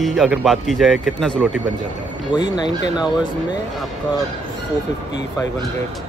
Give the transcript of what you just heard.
अगर बात की जाए कितना ज़्लोटी बन जाता है? वही 9-10 आवर्स में आपका 450-500।